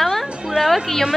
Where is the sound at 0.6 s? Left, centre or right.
Right.